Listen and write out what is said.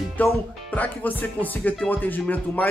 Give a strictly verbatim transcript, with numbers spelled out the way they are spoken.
Então, para que você consiga ter um atendimento mais